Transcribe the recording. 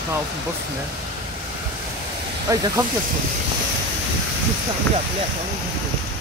Mal auf den Bus, ne? Oh, der kommt ja schon.